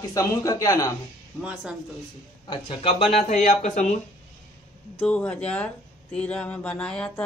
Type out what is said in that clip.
समूह का क्या नाम है? माँ संतोषी। अच्छा, कब बना था ये आपका समूह? 2013 में बनाया था।